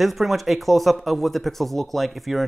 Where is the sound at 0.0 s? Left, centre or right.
Centre.